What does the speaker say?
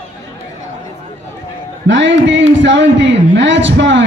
19-17 match point.